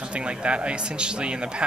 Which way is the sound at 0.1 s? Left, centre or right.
Right.